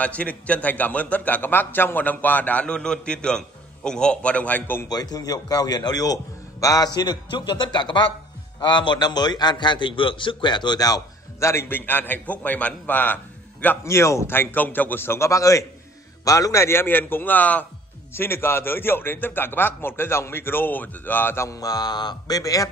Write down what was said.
Xin được chân thành cảm ơn tất cả các bác trong một năm qua đã luôn luôn tin tưởng, ủng hộ và đồng hành cùng với thương hiệu Cao Hiền Audio. Và xin được chúc cho tất cả các bác một năm mới an khang thịnh vượng, sức khỏe dồi dào, gia đình bình an, hạnh phúc, may mắn và gặp nhiều thành công trong cuộc sống các bác ơi. Và lúc này thì em Hiền cũng xin được giới thiệu đến tất cả các bác một cái dòng micro, dòng BBS.